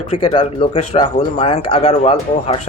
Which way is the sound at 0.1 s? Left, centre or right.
Left.